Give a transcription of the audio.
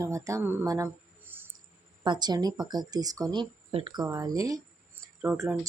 తర్వాత మనం పచ్చడిని పక్కకు తీసుకొని పెట్టుకోవాలి. రోట్లో.